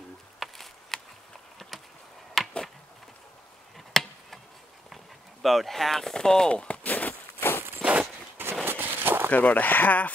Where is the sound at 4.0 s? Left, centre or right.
Centre.